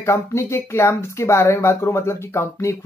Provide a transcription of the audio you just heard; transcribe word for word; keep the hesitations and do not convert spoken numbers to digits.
Company के claims के बारे में बात करूं, मतलब कि कंपनी।